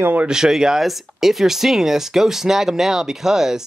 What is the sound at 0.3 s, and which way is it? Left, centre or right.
Speech, centre.